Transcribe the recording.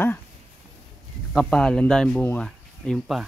Kapal, ang daming bunga. Ayun pa.